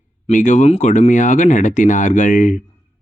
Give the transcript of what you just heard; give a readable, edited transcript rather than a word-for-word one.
மிகவும் கொடுமையாக நடத்தினார்கள்.